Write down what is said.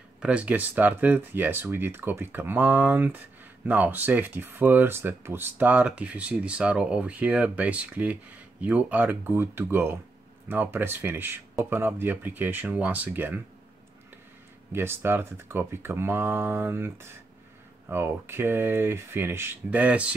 Press get started. Yes, we did copy command. Now safety first, let's put start. If you see this arrow over here, basically you are good to go. Now press finish. Open up the application once again. Get started, copy command. Okay, finish. That's